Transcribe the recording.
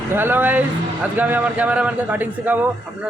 Hello guys, আজকে আমি আমার ক্যামেরাম্যানকে কাটিং শেখাবো। আপনারা।